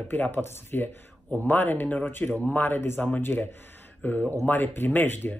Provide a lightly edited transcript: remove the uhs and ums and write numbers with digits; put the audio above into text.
Răpirea poate să fie o mare nenorocire, o mare dezamăgire, o mare primejdie.